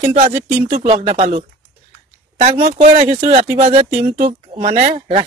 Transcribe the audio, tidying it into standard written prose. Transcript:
কিন্তু আজি টীমটোক লগ নাপালো। তাক মই কৈ ৰাখিছো ৰাতিপুৱা যে টীমটোক মানে।